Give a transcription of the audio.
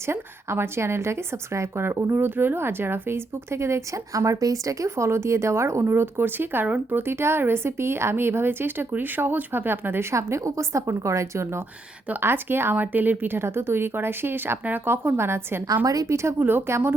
আমার চ্যানেলটাকে সাবস্ক্রাইব করার অনুরোধ রইল। আর যারা ফেসবুক থেকে দেখছেন, আমার পেজটাকে ফলো দিয়ে দেওয়ার অনুরোধ করছি, কারণ প্রতিটা রেসিপি আমি এভাবে চেষ্টা করি সহজভাবে আপনাদের সামনে উপস্থাপন করার জন্য। তো আজকে আমার তেলের পিঠাটা তো তৈরি করা শেষ। আপনারা কখন বানাচ্ছেন? আমার এই পিঠাগুলো কেমন